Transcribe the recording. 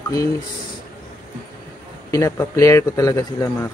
Is pinapa-flare ko talaga sila mga.